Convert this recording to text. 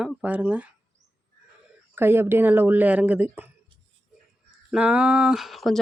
பாருங்கள், கை அப்படியே நல்லா உள்ளே இறங்குது. நான் கொஞ்சம்.